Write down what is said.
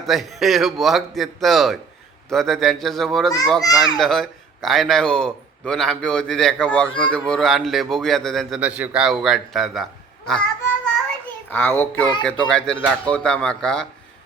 आता हे बॉक्स देतोय तो, आता त्यांच्यासमोरच बॉक्स आणलं. काय नाही हो, दोन आंबे होते ते एका बॉक्समध्ये बरोबर आणले. बघूया आता त्यांचं नशीब काय उघडतं आता. हां हां, ओके ओके. तो काहीतरी दाखवता माका.